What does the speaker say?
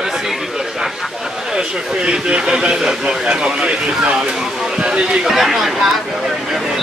Első fél időben.